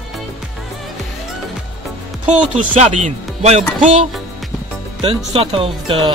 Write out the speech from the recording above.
Pull to thread in. While you pull, then shut off the